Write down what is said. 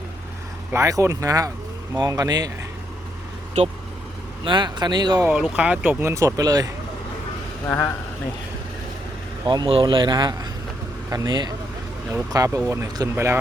หลายคนนะฮะมองกันนี้ จบ นะฮะคันนี้ก็ลูกค้าจบเงินสดไปเลย นะฮะนี่ พร้อมโอนเลยนะฮะ คันนี้เดี๋ยวลูกค้าไปโอนเนี่ยขึ้นไปแล้วครับ